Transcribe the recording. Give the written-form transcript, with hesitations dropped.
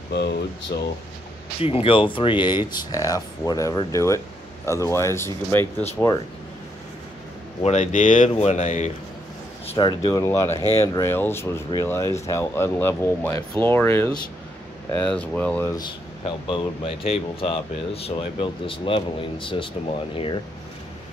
Bowed, so if you can go 3/8, half, whatever, do it. Otherwise, you can make this work. What I did when I started doing a lot of handrails was realized how unlevel my floor is, as well as how bowed my tabletop is. So I built this leveling system on here.